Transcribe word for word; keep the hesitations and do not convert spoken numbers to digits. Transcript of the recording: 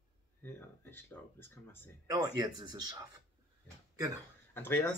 Ja, ich glaube, das kann man sehen. Oh, jetzt ist es scharf. Ja. Genau. Andreas?